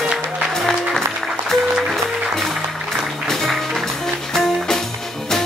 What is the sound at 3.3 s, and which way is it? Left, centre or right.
Music, centre.